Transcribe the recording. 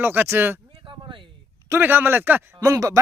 लोकांचं. तुम्ही कामाला आहेत का मग?